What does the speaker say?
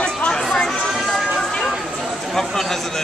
Popcorn. The popcorn has a